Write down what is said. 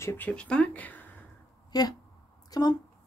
Chip's back. Yeah, come on.